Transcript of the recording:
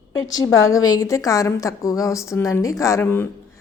మిర్చి బాగా వేగితే కారం తక్కువగా వస్తుందండి. కారం.